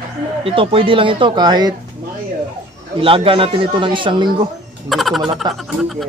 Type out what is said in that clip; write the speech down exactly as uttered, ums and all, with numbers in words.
Ito, pwede lang ito kahit ilaga natin ito ng isang linggo. Hindi ito malata.